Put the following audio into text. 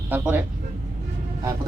তারপরে।